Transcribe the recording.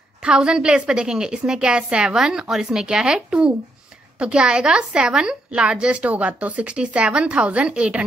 Thousand place पे देखेंगे, इसमें क्या है 7 और इसमें क्या है 2, तो क्या आएगा 7 लार्जेस्ट होगा, तो 67,800।